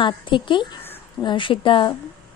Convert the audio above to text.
হাত থেকেই সেটা।